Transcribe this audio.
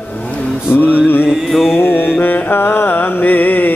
Mtume.